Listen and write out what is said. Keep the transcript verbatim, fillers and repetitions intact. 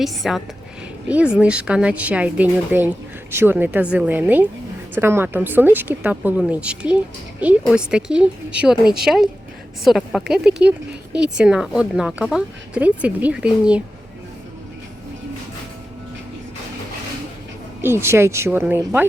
І знижка на чай день у день чорний та зелений з ароматом сунички та полунички. І ось такий чорний чай сорок пакетиків, і ціна однакова тридцять дві гривні. І чай чорний.